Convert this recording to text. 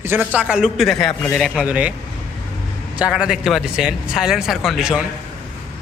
পিছনের চাকার লুকটি দেখায় আপনাদের এক নজরে। চাকাটা দেখতে পাচ্ছেন, সাইলেন্সার কন্ডিশন।